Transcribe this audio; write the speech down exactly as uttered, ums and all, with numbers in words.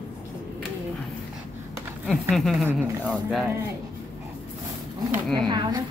โอเค ออกได้ ของผมใช้เท้านะ